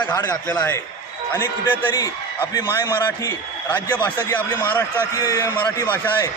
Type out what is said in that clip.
घाट घातलेला आहे आणि कुठेतरी आपली माय मराठी राज्यभाषा जी आपली महाराष्ट्राची मराठी भाषा आहे.